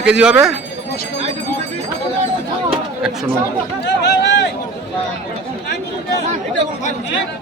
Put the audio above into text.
KG হবে? 190।